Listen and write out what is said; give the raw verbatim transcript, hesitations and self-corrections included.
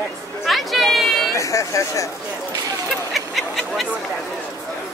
Hi, Jane.